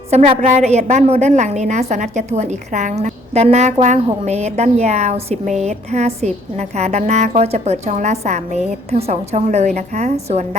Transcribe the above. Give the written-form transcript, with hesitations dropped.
สำหรับรายละเอียดบ้านโมเดิร์นหลังนี้นะสนัทจะทวนอีกครั้งนะด้านหน้ากว้าง 6 เมตร ด้านยาว 10 เมตร 50 นะคะ ด้านหน้าก็จะเปิดช่องละ 3 เมตร ทั้ง 2 ช่องเลยนะคะ ส่วน